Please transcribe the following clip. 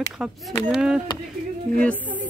Kapsülü 100.